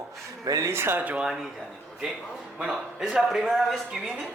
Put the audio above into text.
Melissa, Joanny, Janet, ¿ok? Bueno, ¿es la primera vez que vienen?